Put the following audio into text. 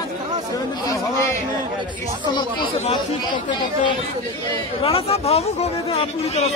देवेंद्र सिंह राणा अपने समर्थकों से बातचीत करते करते, राणा साहब भावुक हो गए थे आप पूरी तरह।